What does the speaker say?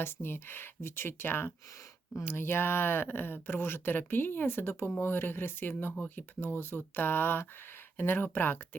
Власні відчуття. Я проводжу терапію за допомогою регресивного гіпнозу та енергопрактики.